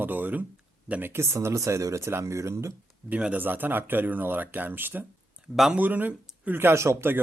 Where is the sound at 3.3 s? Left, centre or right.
Right.